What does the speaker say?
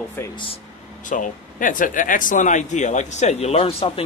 Face. So yeah, it's an excellent idea. Like I said, you learn something.